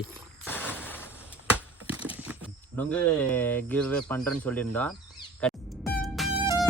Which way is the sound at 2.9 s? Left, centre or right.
Centre.